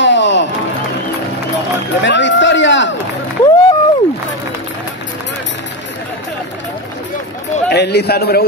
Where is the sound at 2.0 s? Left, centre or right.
Left.